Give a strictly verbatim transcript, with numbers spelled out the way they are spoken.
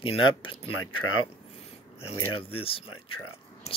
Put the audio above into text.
Up Mike Trout, and we have this Mike Trout.